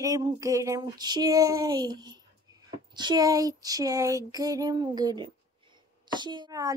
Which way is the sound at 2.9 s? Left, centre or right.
Centre.